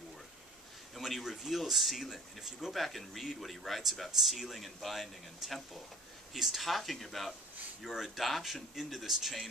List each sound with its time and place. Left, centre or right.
0.9 s a man's voice: centre